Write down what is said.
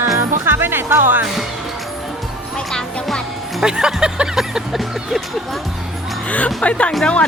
พ่อค้าไปไหนต่ออ่ะ ไปต่างจังหวัด ไปต่างจังหวัด